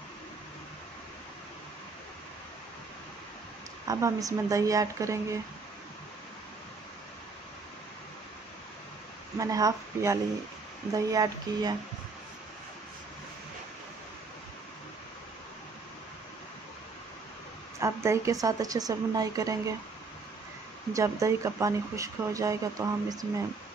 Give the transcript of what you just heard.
अब हम इसमें दही ऐड करेंगे। मैंने हाफ प्याली दही ऐड की है। अब दही के साथ अच्छे से भुनाई करेंगे। जब दही का पानी खुश्क हो जाएगा तो हम इसमें।